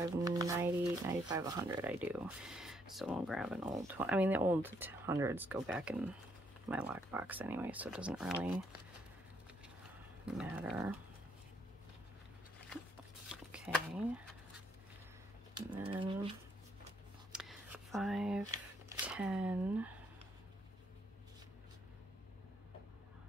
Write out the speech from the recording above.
90, 95, 100 I do. So we'll grab an old, I mean the old hundreds go back in my lockbox anyway, so it doesn't really matter. Okay. And then 5, 10,